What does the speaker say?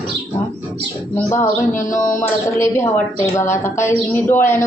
हां, मग भावा बहिणींनो, मला तर लय भ्या वाटतंय बघा. आता काय मी डोळ्यानं.